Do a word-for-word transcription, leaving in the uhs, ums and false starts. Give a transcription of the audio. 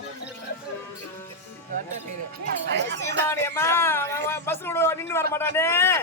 சீமானி அம்மா, பஸ்ல நின்னு வர மாட்டானே.